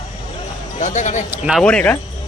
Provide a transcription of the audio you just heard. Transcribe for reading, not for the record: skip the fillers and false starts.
नागोर आहे का?